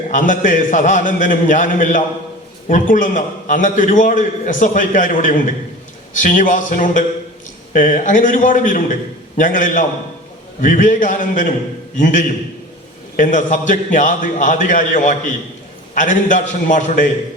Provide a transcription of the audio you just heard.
അന്നത്തെ സദാനന്ദനും ഞാനുമെല്ലാം ഉൾക്കൊള്ളുന്ന അന്നത്തെ ഒരുപാട് SFIക്കാരിവിടെയുണ്ട്, ശ്രീനിവാസനുണ്ട്, അങ്ങനെ ഒരുപാട് പേരുണ്ട്. ഞങ്ങളെല്ലാം വിവേകാനന്ദനും ഇന്ത്യയും എന്ന സബ്ജക്റ്റിനെ ആധികാരികമാക്കി അരവിന്ദാക്ഷൻ മാഷുടെ